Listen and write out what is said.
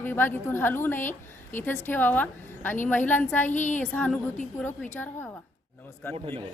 विभाग इथून हलवू नये, इथेच ठेवावा आणि महिलांचाही सहानुभूतीपूर्वक विचार व्हावा. नमस्कार.